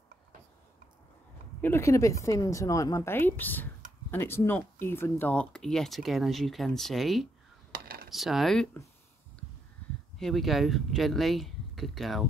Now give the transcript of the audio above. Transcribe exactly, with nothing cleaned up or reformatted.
You're looking a bit thin tonight, my babes. And it's not even dark yet again, as you can see. So, here we go, gently. Good girl.